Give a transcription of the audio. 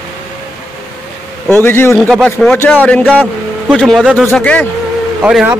योगी जी उनका पास पहुँचे और इनका कुछ मदद हो सके। और यहाँ।